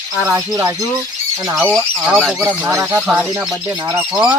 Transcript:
આ રાશુ રાશુ અને આવો આવો પ્રોગ્રામ ના રાખા, પાડીના બર્થડે ના રાખો.